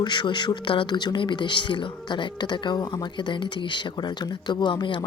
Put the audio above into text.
শ্বশুর তারা দুজনেই বিদেশ ছিল, তারা একটা টাকাও আমাকে দেয়নি চিকিৎসা করার জন্য। তবু আমি আমার।